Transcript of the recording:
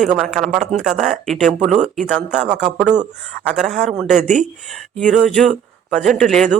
ఇక మనకు కనబడుతుంది కదా ఈ టెంపుల్. ఇదంతా ఒకప్పుడు అగ్రహారం ఉండేది. ఈరోజు ప్రజెంట్ లేదు.